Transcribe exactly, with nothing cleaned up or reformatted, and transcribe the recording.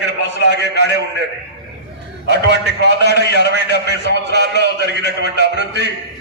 బస్సులు ఆగే కాడే ఉండేది. అటువంటి కోదాడ ఈ అరవై డెబ్బై సంవత్సరాల్లో జరిగినటువంటి అభివృద్ధి.